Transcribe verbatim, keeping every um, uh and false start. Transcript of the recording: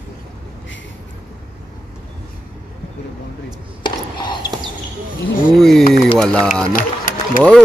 Uy, wala na. Wow.